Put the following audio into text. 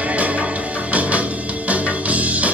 (no speech)